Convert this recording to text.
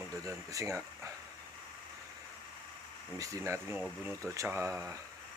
Doon kasi nga miss din natin yung Obunuto tsaka.